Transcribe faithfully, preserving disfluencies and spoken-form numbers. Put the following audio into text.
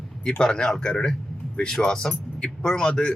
ഈ പറഞ്ഞ ആൾക്കാരുടെ വിശ്വാസം. ഇപ്പോഴും അത്.